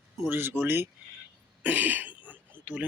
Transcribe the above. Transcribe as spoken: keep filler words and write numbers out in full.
মরিচগুলি তুলে।